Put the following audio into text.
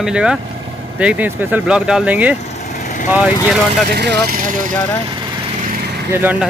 मिलेगा तो एक दिन स्पेशल ब्लॉग डाल देंगे। और ये लौंडा देख रहे हो आप, यहाँ जो जा रहा है ये लौंडा।